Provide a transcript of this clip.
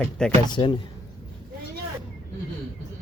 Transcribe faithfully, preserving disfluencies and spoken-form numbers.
Tek tek છે ને.